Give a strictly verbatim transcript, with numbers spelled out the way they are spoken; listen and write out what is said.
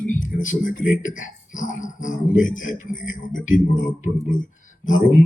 என்ன சொல்றது, கிரேட்டுங்க. நான் நான் ரொம்ப என்ஜாய் பண்ணேங்க உங்கள் டீமோட ஒர்க் பண்ணும்போது. நான் ரொம்ப.